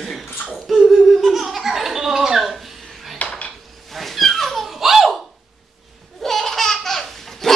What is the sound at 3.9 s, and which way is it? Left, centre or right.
Cat, centre.